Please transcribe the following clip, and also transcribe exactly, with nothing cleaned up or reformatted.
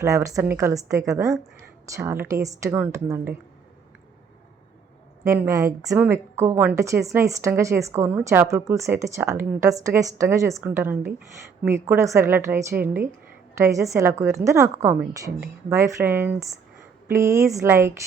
Flavours అన్నీ కలుస్తాయి కదా, చాలా టేస్ట్గా ఉంటుందండి. నేను మ్యాక్సిమం ఎక్కువ వంట చేసినా ఇష్టంగా చేసుకోను. చేపల పులుసు అయితే చాలా ఇంట్రెస్ట్గా ఇష్టంగా చేసుకుంటానండి. మీకు కూడా ఒకసారి ఇలా ట్రై చేయండి. ట్రై చేసి ఎలా కుదిరిందో నాకు కామెంట్ చేయండి. Bye friends, please like.